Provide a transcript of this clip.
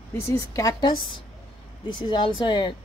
This is cactus. This is also a